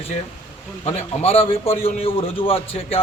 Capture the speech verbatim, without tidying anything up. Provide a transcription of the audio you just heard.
છે અને અમારા વેપારીઓની એવું રજૂઆત છે કે.